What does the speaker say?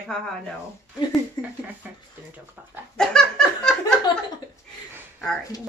Haha, no. Didn't joke about that. All right.